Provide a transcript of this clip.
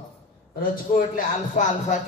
રજકો એટલે alpha alpha.